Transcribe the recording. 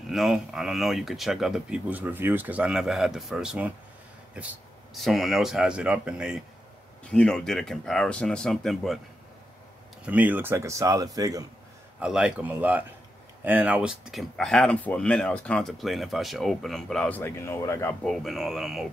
No, I don't know. You could check other people's reviews because I never had the first one. If someone else has it up and they, you know, did a comparison or something. But for me, it looks like a solid figure. I like him a lot. And I had him for a minute. I was contemplating if I should open them, but I was like, you know what? I got Bob and all of them open.